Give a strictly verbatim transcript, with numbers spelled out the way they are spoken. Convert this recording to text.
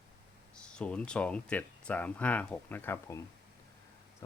ศูนย์ สอง เจ็ด สาม ห้า หก นะครับผม